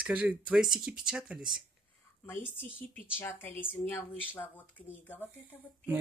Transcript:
Скажи, твои стихи печатались? Мои стихи печатались. У меня вышла вот книга, вот эта вот.